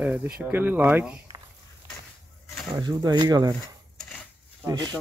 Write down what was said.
Deixa aquele like. Ajuda aí, galera. Deixa.